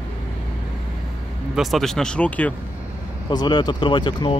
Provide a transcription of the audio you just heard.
Достаточно широкие, позволяют открывать окно.